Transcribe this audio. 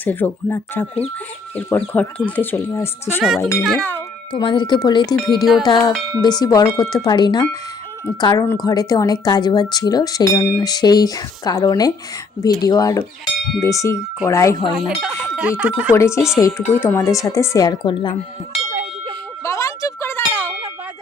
রঘুনাথ ঠাকুর। এরপর ঘর তুলতে চলে আসছি সবাই মিলে। তোমাদেরকে বলে দিই, ভিডিওটা বেশি বড় করতে পারি না, কারণ ঘরেতে অনেক কাজ বাজ ছিল, সেই জন্য সেই কারণে ভিডিও আর বেশি করাই হয় না। যেইটুকু করেছি সেইটুকুই তোমাদের সাথে শেয়ার করলাম। বাবান, চুপ করে দাঁড়াও।